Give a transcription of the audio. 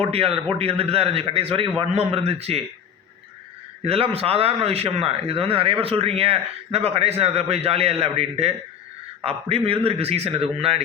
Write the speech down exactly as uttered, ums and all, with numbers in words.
போட்டியாளர் போட்டி இருந்துட்டு தான் இருந்துச்சு. கடைசி வரைக்கும் வன்மம் இருந்துச்சு. இதெல்லாம் சாதாரண விஷயம்தான். இது வந்து நிறைய பேர் சொல்கிறீங்க, என்னப்பா கடைசி நேரத்தில் போய் ஜாலியாக இல்லை அப்படின்ட்டு. அப்படியும் இருந்திருக்கு சீசன் இதுக்கு முன்னாடி.